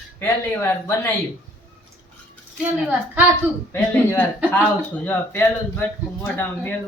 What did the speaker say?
પહેલી વાર બનાવ્યું. પહેલી વાર ખાધું. પહેલી જ વાર ખાવ છું. જો, પહેલું જ બટકું મોઢામાં મેલું.